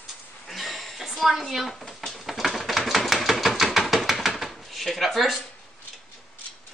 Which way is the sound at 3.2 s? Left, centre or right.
Centre.